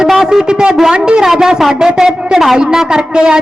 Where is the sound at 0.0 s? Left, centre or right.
Centre.